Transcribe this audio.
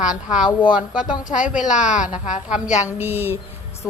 านถาวรก็ต้องใช้เวลานะคะทำอย่างดี